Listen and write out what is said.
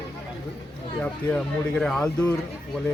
ವ್ಯಾಪ್ತಿಯ ಮೂಡಿಗೆರೆ ಆಲ್ದೂರ್ ವಲಯ.